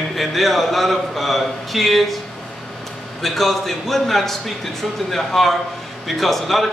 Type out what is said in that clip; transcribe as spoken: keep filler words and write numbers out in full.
And there are a lot of uh, kids, because they would not speak the truth in their heart, because a lot of